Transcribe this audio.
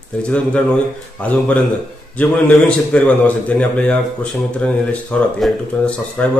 तर निश्चितच मित्रांनो, अजूनपर्यंत जे कोणी नवीन शेतकरी बांधव असेल त्यांनी आपल्या या कृषी मित्र निलेश थोरात या YouTube channel subscribe.